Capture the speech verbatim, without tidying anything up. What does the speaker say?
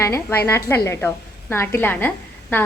ഞാൻ വയനാട്ടിലല്ല കേട്ടോ, നാട്ടിലാണ്.